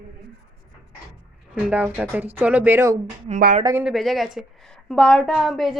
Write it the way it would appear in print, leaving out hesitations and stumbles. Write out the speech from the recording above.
দাও তাড়াতাড়ি, চলো বেরো। 12টা কিন্তু বেজে গেছে, 12টা বেজে।